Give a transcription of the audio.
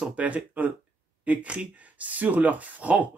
Son Père est écrit sur leur front.